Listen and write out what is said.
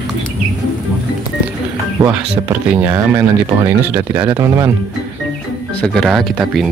Wah, sepertinya mainan di pohon ini sudah tidak ada teman-teman. Segera kita pindah.